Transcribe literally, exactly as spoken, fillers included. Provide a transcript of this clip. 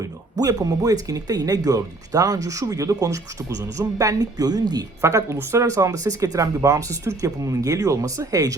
Bu yapımı bu etkinlikte yine gördük. Daha önce şu videoda konuşmuştuk uzun uzun. Benlik bir oyun değil. Fakat uluslararası alanda ses getiren bir bağımsız Türk yapımının geliyor olması heyecan.